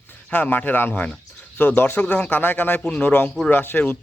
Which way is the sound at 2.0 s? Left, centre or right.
Centre.